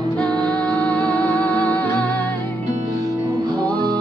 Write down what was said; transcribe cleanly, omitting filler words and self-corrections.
Night.